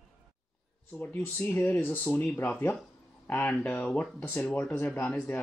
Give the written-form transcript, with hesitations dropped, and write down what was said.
So what you see here is a Sony Bravia, and what the Cellvaulters have done is they